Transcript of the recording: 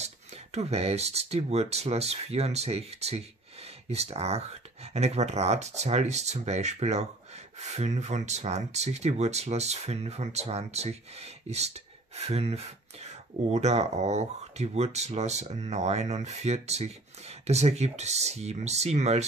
Du weißt, die Wurzel aus 64 ist 8. Eine Quadratzahl ist zum Beispiel auch 25. Die Wurzel aus 25 ist 5. Oder auch die Wurzel aus 49. Das ergibt 7. 7 mal